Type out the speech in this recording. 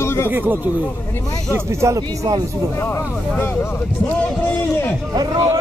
Такі хлопці їх спеціально прислали сюди. Слава Україні!